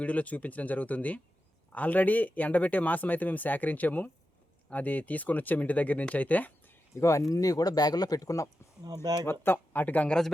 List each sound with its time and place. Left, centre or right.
0.0 s speech: left
6.9 s speech: left
9.2 s speech: left